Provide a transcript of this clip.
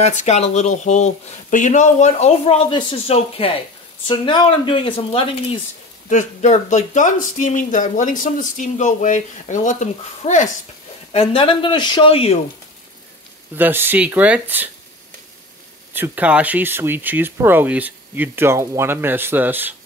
That's got a little hole. But you know what? Overall, this is okay. So now what I'm doing is I'm letting these, they're like done steaming. I'm letting some of the steam go away. I'm going to let them crisp. And then I'm going to show you the secret to Kashi sweet cheese pierogies. You don't want to miss this.